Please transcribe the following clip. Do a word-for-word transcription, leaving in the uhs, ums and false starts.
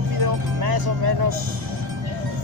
Un video más o menos.